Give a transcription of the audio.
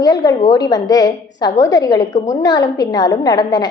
முயல்கள் ஓடி வந்து சகோதரிகளுக்கு முன்னாலும் பின்னாலும் நடந்தன.